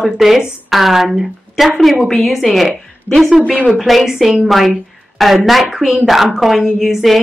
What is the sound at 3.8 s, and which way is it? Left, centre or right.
A woman's voice, centre.